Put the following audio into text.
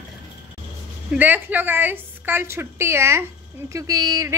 देख लो गाइस, कल छुट्टी है क्योंकि।